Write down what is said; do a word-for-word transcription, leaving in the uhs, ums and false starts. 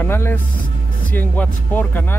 Canales, cien watts por canal.